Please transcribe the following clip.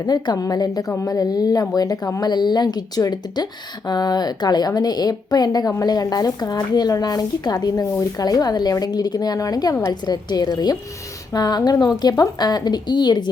കമ്മൽ, എന്റെ കമ്മലെല്ലാം പോയി. എന്റെ കമ്മലെല്ലാം കിച്ചു എടുത്തിട്ട് കളയും. അവന് എപ്പോൾ എന്റെ കമ്മൽ കണ്ടാലും കാതിലുള്ളതാണെങ്കിൽ കാതിൽ നിന്ന് ഊരിക്കളയും. അതല്ല എവിടെയെങ്കിലും ഇരിക്കുന്ന കാരണമാണെങ്കിൽ അവൻ വലിച്ചൊരൊറ്റ എറിയും. അങ്ങനെ നോക്കിയപ്പം ഈ ഒരു.